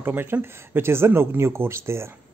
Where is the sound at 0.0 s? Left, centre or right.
Right.